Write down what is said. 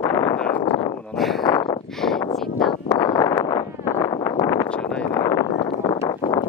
Ntawd muaj no na. Tsis tau muaj. Tsis na.